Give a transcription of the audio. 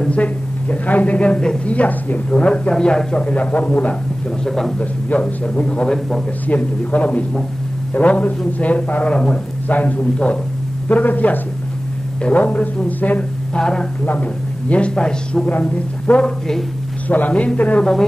Pensé que Heidegger decía siempre, una vez que había hecho aquella fórmula, que no sé cuándo escribió, de ser muy joven, porque siempre dijo lo mismo, el hombre es un ser para la muerte, Sein zum Tode. Pero decía siempre, el hombre es un ser para la muerte, y esta es su grandeza, porque solamente en el momento